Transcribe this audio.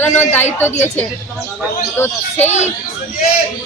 চালানোর দায়িত্ব দিয়েছে। তো সেই।